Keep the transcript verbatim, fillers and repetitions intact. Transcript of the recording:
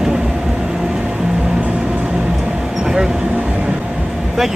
I heard. Thank you.